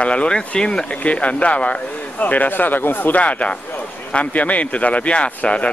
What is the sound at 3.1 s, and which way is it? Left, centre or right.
Speech, left.